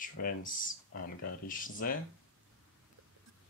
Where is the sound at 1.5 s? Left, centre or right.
Left.